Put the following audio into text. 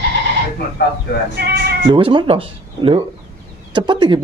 Wis mentos doan. Lho, wis meletos. Lho, cepet iki.